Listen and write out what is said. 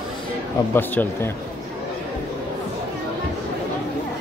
अब बस चलते हैं।